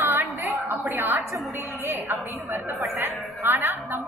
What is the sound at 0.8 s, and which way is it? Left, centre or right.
A woman's voice, right.